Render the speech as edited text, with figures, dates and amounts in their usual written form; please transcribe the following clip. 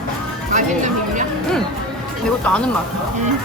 맛있는 비빔면? 응. 이것도 아는 맛.